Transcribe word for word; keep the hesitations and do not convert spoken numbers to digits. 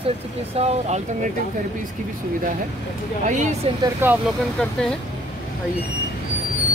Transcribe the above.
चिकित्सा और alternative therapies की भी सुविधा है। आइए इस सेंटर का अवलोकन करते हैं। आइए।